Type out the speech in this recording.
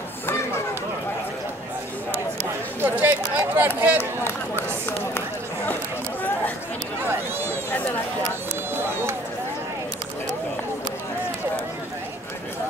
Go, Jake. Line drive, kid. And then I.